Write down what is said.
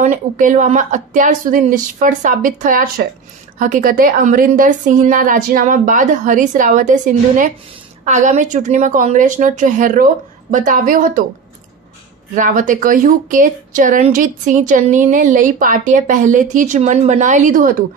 ઉકેલવામાં અત્યાર સુધી નિષ્ફળ સાબિત થયા છે. હકીકતે અમરિંદર સિંહના રાજીનામા બાદ હરીશ રાવતે સિંધુને આગામી ચૂંટણીમાં કોંગ્રેસનો ચહેરો બતાવ્યો હતો. રાવતે કહ્યું કે ચરણજીત સિંહ ચન્નીને લઈ પાર્ટીએ પહેલેથી જ મન બનાવી લીધું હતું.